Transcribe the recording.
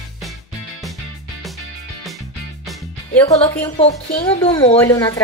E eu coloquei um pouquinho do molho na